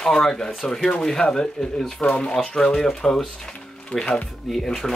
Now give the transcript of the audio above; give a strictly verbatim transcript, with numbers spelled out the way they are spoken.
Alright guys, so here we have it. It is from Australia Post. We have the international